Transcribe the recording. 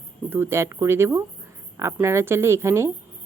দুধ অ্যাড করে দেব। আপনারা চাইলে এখানে